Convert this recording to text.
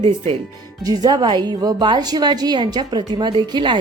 दिसेल. जिजाबाई व बाल शिवाजी यांच्या प्रतिमा देखील आहेत.